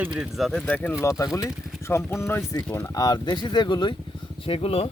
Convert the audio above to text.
Hybrid জাতের। দেখেন লতাগুলি সম্পূর্ণই চিকন, আর দেশি যেগুলোই সেগুলো।